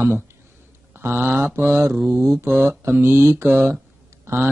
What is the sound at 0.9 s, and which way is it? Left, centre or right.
Speech, right.